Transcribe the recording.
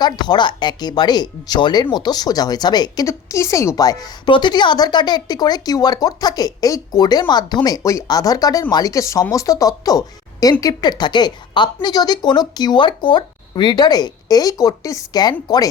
Card ধরা একেবারে জলের মতো সোজা হয়ে যাবে। কিন্তু কী সেই উপায়? প্রতিটি আধার কার্ডে একটি করে কিউআর কোড থাকে। এই কোডের মাধ্যমে ওই আধার কার্ডের মালিকের সমস্ত তথ্য এনক্রিপ্টেড থাকে। আপনি যদি কোনো কিউআর কোড রিডারে এই কোডটি স্ক্যান করেন।